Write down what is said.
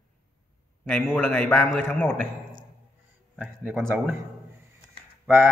Ngày mua là ngày 30 tháng 1 này. Đây, để con dấu này. Và.